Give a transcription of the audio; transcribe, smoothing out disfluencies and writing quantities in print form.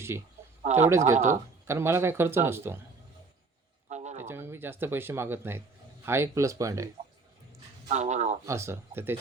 तेवढेच घेतो, कारण मला काही खर्च नसतो. त्याच्यामुळे मी जास्त पैसे मागत नाहीत. हा एक प्लस पॉईंट आहे. हां, बरोबर. असं तर.